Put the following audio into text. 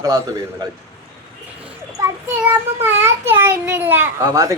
Class വീഴുന്നു കളിച്ച്. പക്ഷേ അമ്മ മാറ്റിയായിരുന്നില്ല. ആ, മാറ്റി.